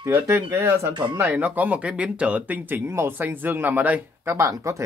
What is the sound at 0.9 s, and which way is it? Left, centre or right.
Speech, right.